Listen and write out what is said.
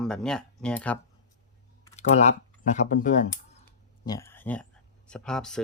แบบเนี้ยเนี่ยครับ ก็รับนะครับเพื่อนๆ เนี่ยสภาพ